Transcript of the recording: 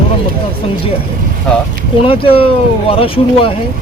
मतदारसंघ जे आहे, कोणाच्या वारा सुरू आहे?